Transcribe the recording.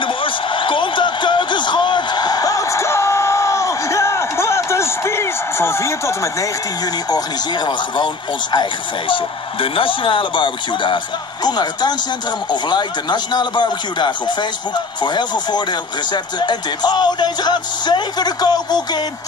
De borst, komt dat keukenschort? Houtskool! Ja, wat een spies! Van 4 tot en met 19 juni organiseren we gewoon ons eigen feestje. De Nationale Barbecue Dagen. Kom naar het tuincentrum of like de Nationale Barbecue Dagen op Facebook voor heel veel voordeel, recepten en tips. Oh, deze gaat zeker de kookboek in!